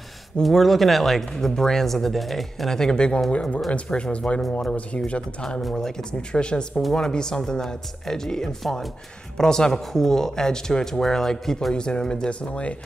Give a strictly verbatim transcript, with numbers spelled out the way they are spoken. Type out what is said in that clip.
We were looking at like the brands of the day, and I think a big one, we, our inspiration was Vitaminwater was huge at the time, and we're like, it's nutritious, but we wanna be something that's edgy and fun, but also have a cool edge to it to where like people are using it medicinally.